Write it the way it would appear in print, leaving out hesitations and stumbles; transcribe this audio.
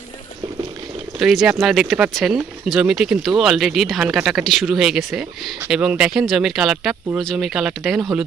তো এই যে আপনারা দেখতে পাচ্ছেন জমিতে কিন্তু অলরেডি ধান কাটাকাটি শুরু হয়ে গেছে এবং দেখেন জমির কালারটা, পুরো জমির কালারটা দেখেন হলুদ।